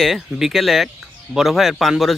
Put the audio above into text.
বিকেলে এক বড় ভাইয়ের পান বরজ।